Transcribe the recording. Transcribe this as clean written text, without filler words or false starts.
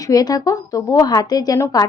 শুয়ে থাকো, তবুও হাতে যেন।